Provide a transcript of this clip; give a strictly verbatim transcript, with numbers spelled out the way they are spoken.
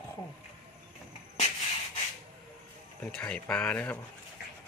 เป็นไข่ปลานะครับ